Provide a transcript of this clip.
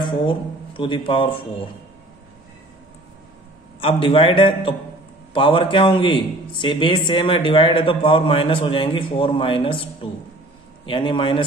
4 to the power 4। अब divide है तो पावर क्या होंगी, से बेस सेम है, डिवाइड है तो पावर माइनस हो जाएंगी, 4 माइनस 2 यानी माइनस।